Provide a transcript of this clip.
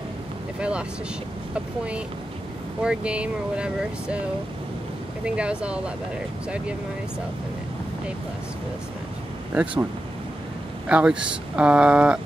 If I lost a point or a game or whatever, so I think that was all a lot better. So I'd give myself an A+ for this match. Excellent. Alex,